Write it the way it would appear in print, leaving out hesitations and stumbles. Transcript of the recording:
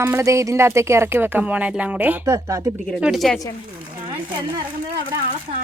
നമ്മളിത് ഇതിന്റെ അകത്തേക്ക് ഇറക്കി വെക്കാൻ പോണ എല്ലാം കൂടെ. താത്തി പിടിക്കരുത്. പിടിച്ചാ ഞാൻ ചെന്നിറങ്ങുന്നത് അവിടെ ആളെ.